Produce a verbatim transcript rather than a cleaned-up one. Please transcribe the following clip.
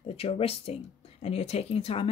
that you're resting and you're taking time